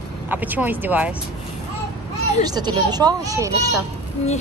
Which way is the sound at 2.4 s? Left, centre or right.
Centre.